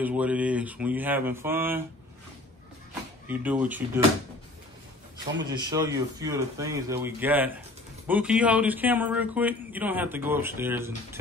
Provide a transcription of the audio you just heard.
Is what it is. When you're having fun, you do what you do. So I'm gonna just show you a few of the things that we got. Boo, can you hold this camera real quick? You don't have to go upstairs and